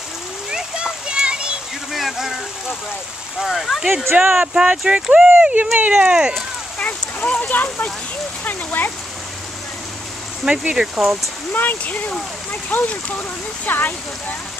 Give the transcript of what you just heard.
Here you go, Daddy. You the man, Hunter. Go, Brett. All right. Good job, Patrick. Woo, you made it. That's cold. My shoes kind of wet. My feet are cold. Mine too. My toes are cold on this side.